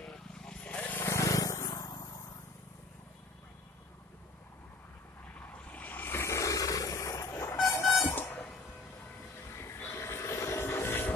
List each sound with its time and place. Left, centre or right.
0.0 s vehicle: centre
0.9 s vehicle: left
1.2 s vehicle: left
5.5 s a sound: left
8.1 s a sound: left
9.5 s vehicle: left